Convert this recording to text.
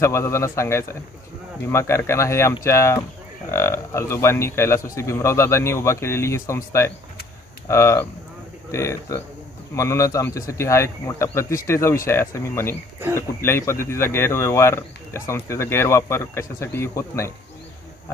सभासदांना सांगायचं आहे, भीमा कारखाना हे आमच्या आजोबांनी कैलासवासी भीमरावदादांनी उभा केलेली ही संस्था आहे. ते म्हणूनच आमच्यासाठी हा एक मोठा प्रतिष्ठेचा विषय आहे असं मी म्हणेन. तर कुठल्याही पद्धतीचा गैरव्यवहार, त्या संस्थेचा गैरवापर कशासाठी होत नाही.